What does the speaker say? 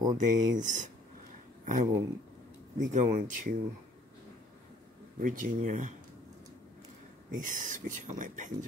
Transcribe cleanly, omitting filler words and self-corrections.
Of days, I will be going to Virginia. Let me switch out my pens.